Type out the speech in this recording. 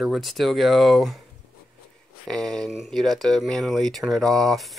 Would still go, and you'd have to manually turn it off.